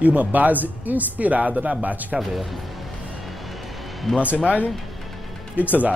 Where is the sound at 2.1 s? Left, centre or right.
Centre.